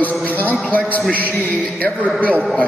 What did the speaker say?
Complex machine ever built by